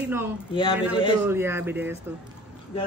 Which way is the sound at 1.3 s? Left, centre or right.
Centre.